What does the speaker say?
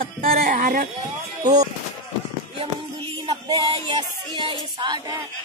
70 है, हर वो ये मूंगफली 90 है, ये 80 है, ये 60 है।